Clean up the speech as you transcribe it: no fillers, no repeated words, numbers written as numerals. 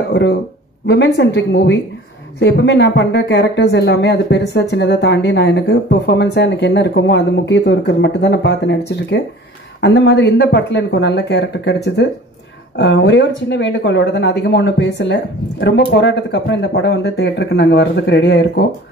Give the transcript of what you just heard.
ஒரு women centric movie. So எப்பவுமே நான் பண்ணுற கேரக்டர்ஸ் எல்லாமே அது பெருசாக சின்னதாக தாண்டி நான் எனக்கு பெர்ஃபார்மன்ஸாக எனக்கு என்ன இருக்குமோ அது முக்கியத்துவம் இருக்கிறது மட்டும் தான் நான் பார்த்து நடிச்சிட்ருக்கேன். அந்த மாதிரி இந்த படத்தில் எனக்கு ஒரு நல்ல கேரக்டர் கிடச்சிது. ஒரே ஒரு சின்ன வேண்டுகோளோட தான், நான் அதிகமாக ஒன்றும் பேசலை. ரொம்ப போராட்டத்துக்கு அப்புறம் இந்த படம் வந்து தேட்டருக்கு நாங்கள் வர்றதுக்கு ரெடியாக இருக்கோம்.